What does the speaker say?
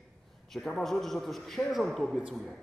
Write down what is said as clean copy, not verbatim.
Ciekawa rzecz, że też księżom to obiecuje.